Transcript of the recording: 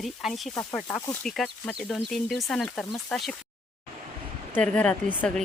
आणि सीताफळ टाकू पिकत, मग ते 2-3 दिवसानंतर मस्त असे. तर घरातली सगळी.